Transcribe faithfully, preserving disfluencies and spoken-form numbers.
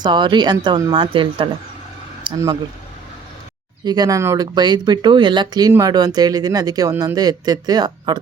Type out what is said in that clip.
ಸಾರಿ ಅಂತ ಒಂದು ಮಾತು ಹೇಳ್ತಾಳೆ ನನ್ನ ಮಗಳು. ಈಗ ನಾನು ಅವಳಿಗೆ ಬೈದ್ಬಿಟ್ಟು ಎಲ್ಲ ಕ್ಲೀನ್ ಮಾಡು ಅಂತ ಹೇಳಿದ್ದೀನಿ. ಅದಕ್ಕೆ ಒಂದೊಂದೇ ಎತ್ತೆತ್ತಿ ಅವ್ರ.